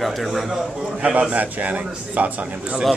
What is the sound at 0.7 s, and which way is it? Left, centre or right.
Speech, centre.